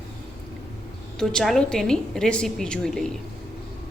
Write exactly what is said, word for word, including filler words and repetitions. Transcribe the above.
તો ચાલો તેની રેસીપી જોઈ લઈએ.